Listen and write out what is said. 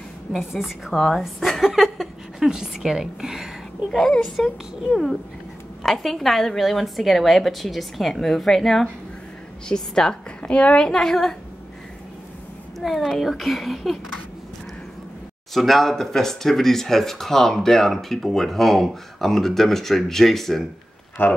Mrs. Claus. I'm just kidding. You guys are so cute. I think Nylah really wants to get away, but she just can't move right now. She's stuck. Are you all right, Nylah? Nylah, are you okay? So now that the festivities have calmed down and people went home, I'm going to demonstrate Jason how to